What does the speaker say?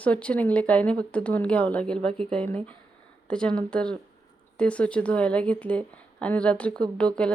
स्वच्छ निघले, काही नाही, फक्त धुवून घ्यावं लागेल, बाकी काही नाही. त्याच्यानंतर ते स्वच्छ धुवायला घेतले आणि रात्री खूप डोक्याला.